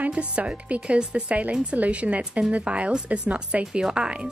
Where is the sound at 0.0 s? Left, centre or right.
Right.